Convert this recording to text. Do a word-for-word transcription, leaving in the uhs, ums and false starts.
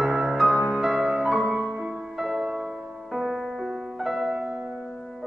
(no speech)